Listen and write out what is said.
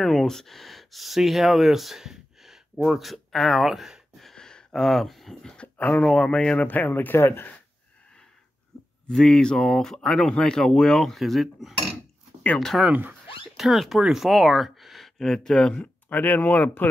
And we'll see how this works out. I don't know, I may end up having to cut these off. I don't think I will, because it turns pretty far. But I didn't want to put